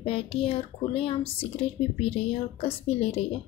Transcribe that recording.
बैठी है और खुलेआम सिगरेट भी पी रही है और कस भी ले रही है।